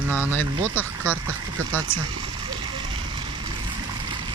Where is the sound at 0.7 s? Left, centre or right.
Centre.